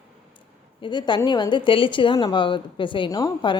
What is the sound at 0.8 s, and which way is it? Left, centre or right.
Speech, centre.